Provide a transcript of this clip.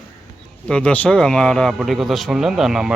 তো দর্শক, আমার আপুটির কথা শুনলেন, তার নাম্বার।